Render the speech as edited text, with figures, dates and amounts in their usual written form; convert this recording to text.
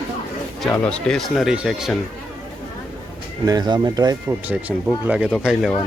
ચાલો, stationary section અને સામે dry fruit section. ભૂખ લાગે તો ખાઈ લેવાનું.